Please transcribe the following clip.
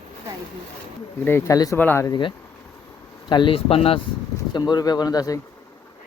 इकडे 40 रुपयाला हार आहे तिकडे, 40, 50, 100 रुपयापर्यंत असे.